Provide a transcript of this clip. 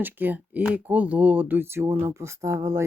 І колоду цю вона поставила.